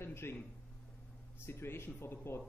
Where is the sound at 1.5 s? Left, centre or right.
Left.